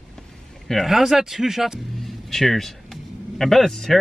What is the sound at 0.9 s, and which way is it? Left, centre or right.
Speech, centre.